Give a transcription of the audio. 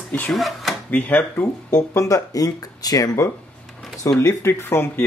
Issue, we have to open the ink chamber. So lift it from here.